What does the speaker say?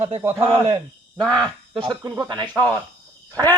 সাথে কথা বলেন। না, তোর সাথে কোন কথা নাই, সর।